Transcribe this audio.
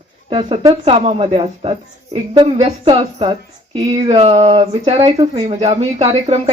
त्या सतत कामामध्ये असतात, एकदम व्यस्त असतात की विचारायचंच नाही. म्हणजे आम्ही कार्यक्रम.